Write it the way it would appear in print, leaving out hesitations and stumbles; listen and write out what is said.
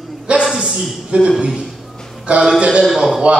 Reste ici, je te prie, car l'Éternel m'envoie.